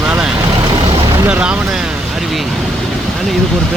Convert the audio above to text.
அதனால் இந்த ராவண அருவி இதுக்கு ஒரு பேர்.